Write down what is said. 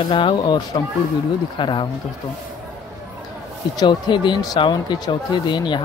रहा हूँ और संपूर्ण वीडियो दिखा रहा हूँ दोस्तों कि चौथे दिन, सावन के चौथे दिन यहाँ।